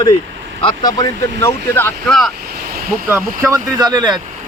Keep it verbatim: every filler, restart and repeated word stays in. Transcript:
आतापर्यंत नऊ ते अकरा मुख मुख्यमंत्री झालेले आहेत.